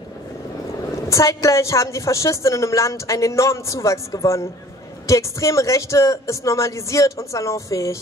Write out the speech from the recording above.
Zeitgleich haben die Faschistinnen im Land einen enormen Zuwachs gewonnen. Die extreme Rechte ist normalisiert und salonfähig.